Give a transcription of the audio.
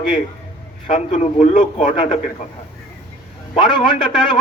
আগে শান্তনু বলল কর্ণাটকের কথা, 12 ঘন্টা 13।